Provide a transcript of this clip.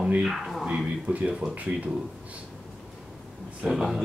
Normally we put here for 3 to 7.